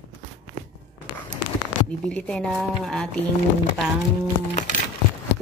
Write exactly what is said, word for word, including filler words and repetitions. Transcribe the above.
Bibili tayo ng ating pang